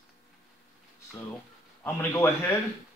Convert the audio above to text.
So I'm going to go ahead.